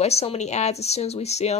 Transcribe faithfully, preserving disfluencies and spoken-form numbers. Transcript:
By so many ads as soon as we see them.